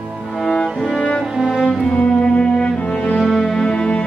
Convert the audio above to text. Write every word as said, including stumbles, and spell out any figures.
(no speech)